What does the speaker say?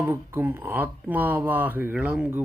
ஆத்மாவாக இளங்கு.